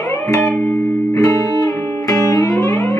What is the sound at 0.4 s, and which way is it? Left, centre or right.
Music, centre.